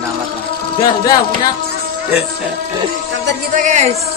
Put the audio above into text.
Amat lah. Udah punya. Kapten kita guys.